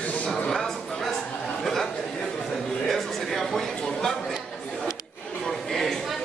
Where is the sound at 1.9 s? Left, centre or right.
Centre.